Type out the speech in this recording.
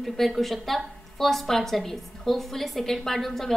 Prepare करू शकता first पार्टसाठी. Hopefully second part तुमचा.